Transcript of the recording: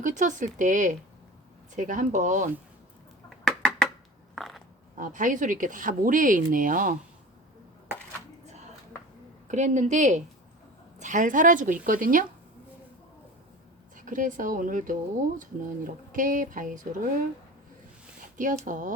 그쳤을 때 제가 한번 바이솔이 이렇게 다 모래에 있네요. 자, 그랬는데 잘 살아주고 있거든요. 자, 그래서 오늘도 저는 이렇게 바이솔을 다 띄어서.